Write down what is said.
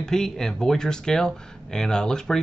and Voyager scale, and looks pretty